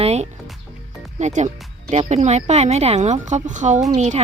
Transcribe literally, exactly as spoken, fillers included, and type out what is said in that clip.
น่าจะเรียกเป็นไม้ป้ายไม้ด่างเนาะเขาเขามีทาง